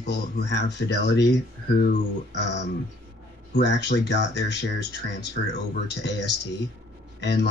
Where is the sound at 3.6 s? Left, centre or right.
Left.